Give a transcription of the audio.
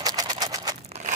(no speech)